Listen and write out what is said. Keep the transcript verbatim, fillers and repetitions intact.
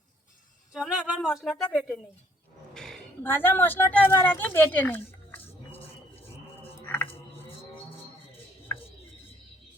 চলো এবার মশলাটা বেটে নেই। ভাজা মশলাটা এবার আগে বেটে নেই।